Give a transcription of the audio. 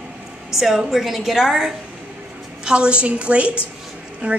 So we're going to get our polishing plate and we're